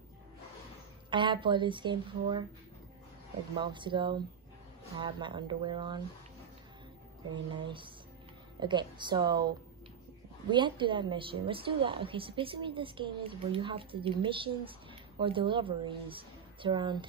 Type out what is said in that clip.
I have played this game before, like months ago. I have my underwear on. Very nice. Okay, so we have to do that mission. Let's do that. Okay, so basically this game is where you have to do missions or deliveries to around.